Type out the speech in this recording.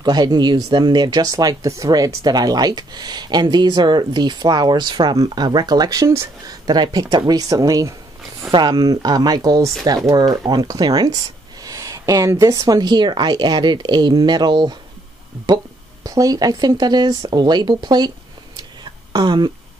Go ahead and use them. They're just like the threads that I like. And these are the flowers from Recollections that I picked up recently from Michael's that were on clearance. And this one here, I added a metal book plate, I think that is, a label plate.